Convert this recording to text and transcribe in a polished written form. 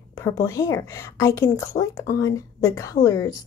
Purple hair. I can click on the colors.